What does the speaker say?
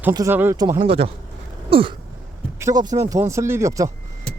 돈 투자를 좀 하는 거죠. 필요가 없으면 돈 쓸 일이 없죠.